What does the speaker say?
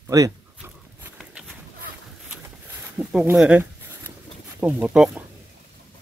Ari. Tok le. Tong tok.